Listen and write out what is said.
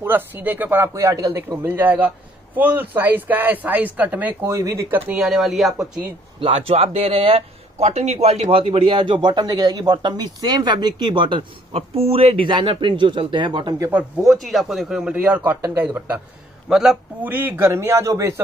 पूरा सीधे के ऊपर आपको ये आर्टिकल देखने को मिल जाएगा। फुल साइज का है, साइज कट में कोई भी दिक्कत नहीं आने वाली है, आपको चीज लाजवाब दे रहे हैं। कॉटन की क्वालिटी बहुत ही बढ़िया है। जो बॉटम लेके जाएगी बॉटम भी सेम फैब्रिक की बॉटम और पूरे डिजाइनर प्रिंट जो चलते हैं बॉटम के ऊपर वो चीज आपको देखने को मिल रही है। और कॉटन का ही दुपट्टा, मतलब पूरी गर्मियां जो बेच